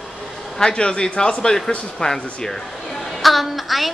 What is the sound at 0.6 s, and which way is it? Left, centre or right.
A man's voice, left.